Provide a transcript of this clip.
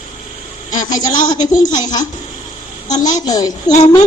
ใครจะเล่าคะไปพึ่งใครคะ ตอนแรกเลย เราไม่